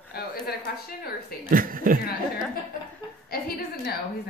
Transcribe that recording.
Oh, is it a question or a statement? You're not sure? If he doesn't know, he's